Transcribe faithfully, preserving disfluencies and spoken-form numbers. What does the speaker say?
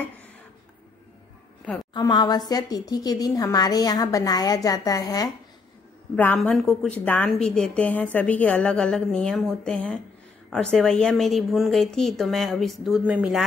अमावस्या तिथि के दिन हमारे यहाँ बनाया जाता है। ब्राह्मण को कुछ दान भी देते हैं, सभी के अलग अलग नियम होते हैं। और सेवैया मेरी भुन गई थी तो मैं अब इस दूध में मिला।